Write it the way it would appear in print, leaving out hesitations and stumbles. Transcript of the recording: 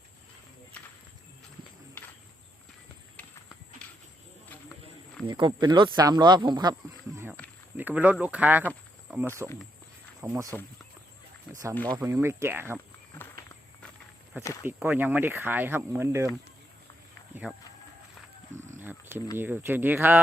นี่ก็เป็นรถสามล้อผมครับนี่ครับ นี่ก็เป็นรถลูกค้าครับ เอามาส่ง ของมาส่ง สามล้อผมยังไม่แกะครับ พลาสติกก็ยังไม่ได้ขายครับ เหมือนเดิม นี่ครับ ครับคลิปนี้ก็เช่นนี้ครับ